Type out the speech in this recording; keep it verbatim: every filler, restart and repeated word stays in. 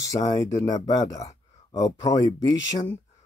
Side, Nevada. A prohibition.